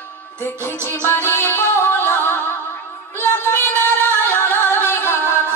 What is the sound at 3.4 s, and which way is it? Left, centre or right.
Singing, left.